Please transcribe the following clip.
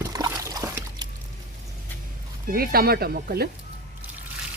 ఇవి టమాటో మొక్కలు.